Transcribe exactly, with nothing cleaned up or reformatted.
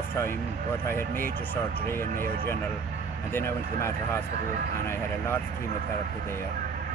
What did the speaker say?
Time, but I had major surgery in Mayo General, and then I went to the Mater Hospital and I had a lot of chemotherapy there.